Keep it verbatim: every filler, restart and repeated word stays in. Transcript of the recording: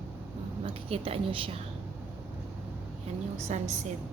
Makikita nyo siya. Yan yung sunset.